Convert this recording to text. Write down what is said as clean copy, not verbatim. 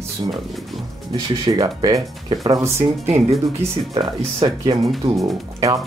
Isso, meu amigo. Deixa eu chegar perto, que é pra você entender do que se trata. Isso aqui é muito louco. É uma